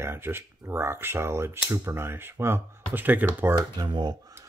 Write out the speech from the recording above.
Yeah, just rock solid, super nice. Well, let's take it apart, and then we'll